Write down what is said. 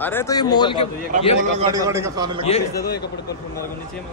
अरे तो ये मॉल के ये गाड़ी वाड़ी का सामान लगे। ये दे दो, ये कपड़े परफ्यूम मेरे को नहीं चाहिए।